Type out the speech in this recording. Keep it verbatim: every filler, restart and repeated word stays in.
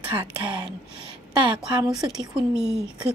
ขาดแคลน แต่ความรู้สึกที่คุณมีคือ